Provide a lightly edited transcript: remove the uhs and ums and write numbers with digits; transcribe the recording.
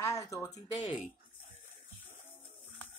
Today.